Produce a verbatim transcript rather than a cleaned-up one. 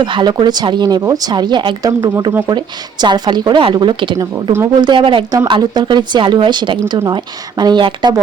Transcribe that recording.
ভালো করে ছাড়িয়ে নেব। ছাড়িয়ে একদম ডুমো ডুমো করে চার ফালি করে আলুগুলো কেটে নেবো। ডুমো বলতে আবার একদম আলুর তরকারির যে আলু হয় সেটা কিন্তু নয়, মানে একটা।